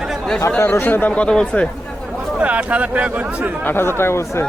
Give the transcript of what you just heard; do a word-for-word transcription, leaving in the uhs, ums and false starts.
আপনার রসুনের দাম কত বলছে? আট হাজার টাকা করছে। আট হাজার টাকা বলছে।